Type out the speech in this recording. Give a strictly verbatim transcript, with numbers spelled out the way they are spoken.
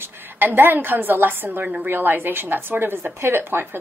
And then comes the lesson learned and realization that sort of is the pivot point for